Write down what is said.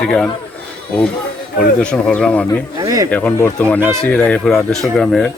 গান ও পরিদর্শন করলাম। আমি এখন বর্তমানে আছি রায়পুর আদর্শ গ্রামের।